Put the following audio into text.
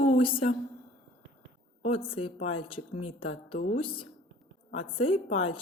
Оцей пальчик мій татусь, а цей пальчик.